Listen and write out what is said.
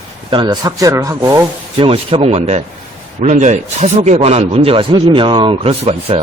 일단은 이제 삭제를 하고 주행을 시켜본 건데, 물론 이제 차속에 관한 문제가 생기면 그럴 수가 있어요.